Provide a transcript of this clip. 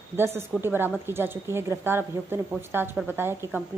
10 scooty बरामद की जा चुकी है। गिरफ्तार अभियुक्तों ने पूछताछ पर बताया कि कंपनी।